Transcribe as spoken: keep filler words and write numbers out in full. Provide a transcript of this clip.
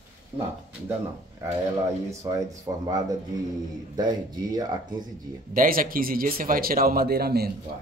Não, ainda não. Ela aí só é desformada de dez dias a quinze dias. dez a quinze dias você vai tirar o madeiramento. Vai.